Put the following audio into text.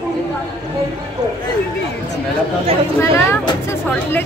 মেলা হচ্ছে সল্টলেক।